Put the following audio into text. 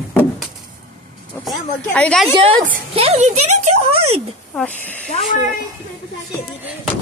Are you guys good? Kevin, you did it too hard. Oh, don't worry.